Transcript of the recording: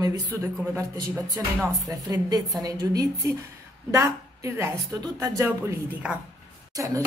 Vissuto e come partecipazione nostra e freddezza nei giudizi da il resto, tutta geopolitica. Cioè, non